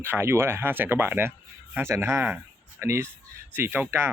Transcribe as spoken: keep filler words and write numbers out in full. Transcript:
ขายอยู่เท่าไหร่ห้าแสนกว่าบาทนะห้าแสนห้าอันนี้สี่เก้าเก้า